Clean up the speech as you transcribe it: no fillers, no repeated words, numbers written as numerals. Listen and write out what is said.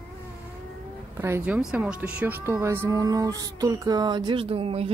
Пройдемся, может, еще что возьму. Ну, столько одежды у моих.